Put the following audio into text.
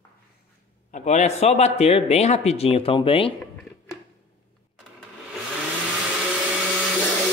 Agora é só bater bem rapidinho também.